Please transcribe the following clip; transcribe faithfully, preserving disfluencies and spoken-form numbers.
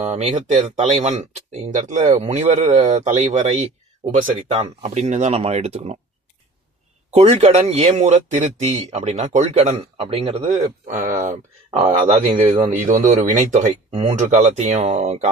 மிக தலைவன், இந்த இடத்துல முனிவர் தலைவரை உபசரித்தான் அப்படின்னு தான் நம்ம எடுத்துக்கணும். கொள்கடன் ஏமுற திருத்தி அப்படின்னா கொள்கடன் அப்படிங்கிறது அதாவது இந்த இது வந்து இது வந்து ஒரு வினைத்தொகை, மூன்று காலத்தையும்.